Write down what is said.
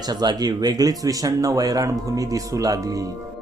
जागी वेगळीच विषण्ण वैराणभूमी दिसू लागली.